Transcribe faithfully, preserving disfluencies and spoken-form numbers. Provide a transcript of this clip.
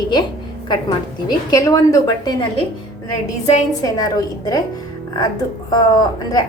ಹೀಗೆ ಕಟ್ ಮಾಡ್ತೀವಿ. ಕೆಲವೊಂದು ಬಟ್ಟೆನಲ್ಲಿ ಅಂದರೆ ಡಿಸೈನ್ಸ್ ಏನಾದ್ರು ಇದ್ದರೆ ಅದು ಅಂದರೆ.